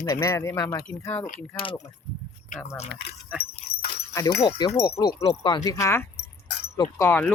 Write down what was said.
ไหนแม่นี่มามากินข้าวลูกกินข้าวลูกมา มามามาอ่ะ อ่ะเดี๋ยวหกเดี๋ยวหกลูกหลบก่อนสิคะ หลบก่อน